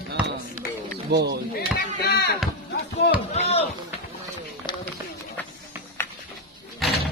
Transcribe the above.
Ball.